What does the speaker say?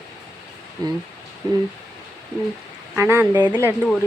ம் ம் ம். ஆனால் அந்த இதுலேருந்து ஒரு.